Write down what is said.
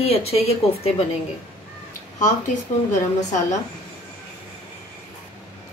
ही अच्छे ये कोफ्ते बनेंगे। हाफ टी स्पून गरम मसाला।